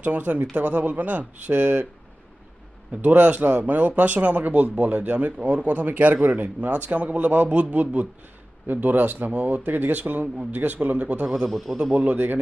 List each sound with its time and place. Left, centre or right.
0.0 s speech: right
3.0 s speech: right
8.6 s speech: right
10.9 s speech: right
11.4 s a man's voice: centre
12.1 s speech: right